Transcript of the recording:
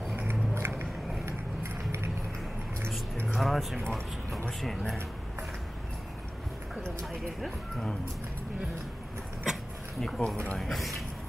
そしてガラージもちょっと欲しいね。車入れる？うん。2個ぐらい。